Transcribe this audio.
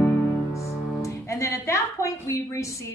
And then at that point we receive.